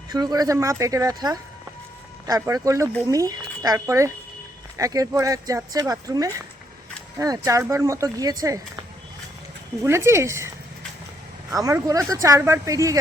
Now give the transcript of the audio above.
শুরু করেছে মা পেটে ব্যথা, তারপরে করলো বমি, তারপরে একের পর এক যাচ্ছে বাথরুমে। হ্যাঁ, চারবার মতো গিয়েছে। গুনেছিস? আমার গোনা তো চারবার পেরিয়ে গেছে।